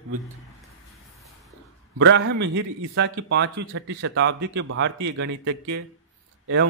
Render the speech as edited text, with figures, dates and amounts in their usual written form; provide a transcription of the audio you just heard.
वराहमिहिर ईसा की 5वीं 6ठी शताब्दी के भारतीय गणितज्ञ एवं